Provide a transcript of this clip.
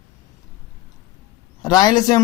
Rayalaseema.